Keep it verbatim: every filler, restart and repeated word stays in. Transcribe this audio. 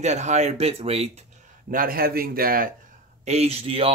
That higher bit rate, not having that H D R.